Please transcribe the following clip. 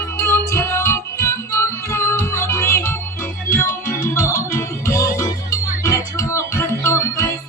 รวมฉลองน้ำน้องกราบ ลมบง แต่ชอบพัดอ้อมไกล